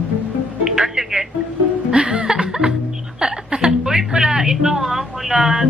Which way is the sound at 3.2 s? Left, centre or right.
Centre.